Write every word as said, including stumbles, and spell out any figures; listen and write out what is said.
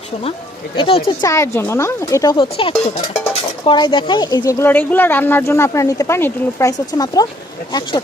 একশো না, এটা হচ্ছে চায়ের জন্য না, এটা হচ্ছে একশো টাকা। কড়াই দেখাই, এই যেগুলো রেগুলার রান্নার জন্য আপনারা নিতে পারেন, এগুলোর প্রাইস হচ্ছে মাত্র একশো।